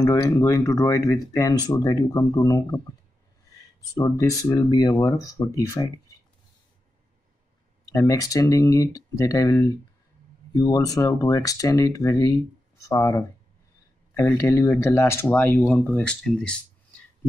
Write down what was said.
I'm going to draw it with pen so that you come to know properly. So this will be our 45 degree. I'm extending it that I will, you also have to extend it very far away. I will tell you at the last why you want to extend this.